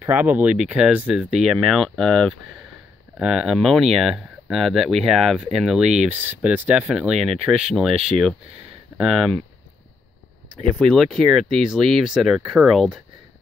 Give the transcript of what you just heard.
Probably because of the amount of ammonia that we have in the leaves, but it's definitely a nutritional issue. If we look here at these leaves that are curled,